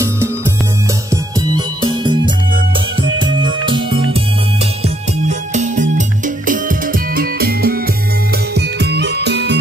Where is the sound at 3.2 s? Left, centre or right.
Centre.